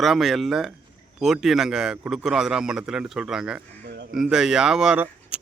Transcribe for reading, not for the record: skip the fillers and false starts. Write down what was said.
பொறாமை அல்ல, போட்டியை நாங்கள் கொடுக்குறோம் அதிராம்பட்டினத்துலன்னு சொல்கிறாங்க. இந்த வியாபாரம்.